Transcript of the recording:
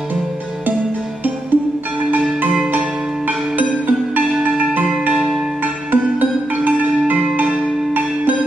(no speech)